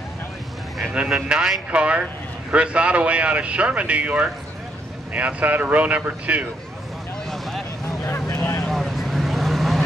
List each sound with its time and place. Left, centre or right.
0.9 s a man's voice: centre
7.2 s vehicle: centre
8.0 s vehicle: left
8.6 s vehicle: centre